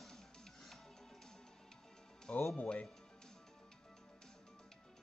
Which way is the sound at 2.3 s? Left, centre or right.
Left.